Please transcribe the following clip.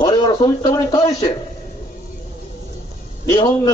我々はそういったものに対して日本が。